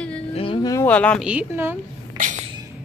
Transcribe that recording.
Well, I'm eating them.